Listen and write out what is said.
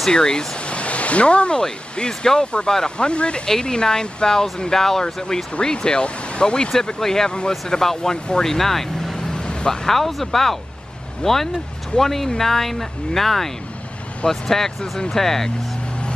Series. Normally, these go for about $189,000 at least retail, but we typically have them listed about $149,000. But how's about $129,900 plus taxes and tags?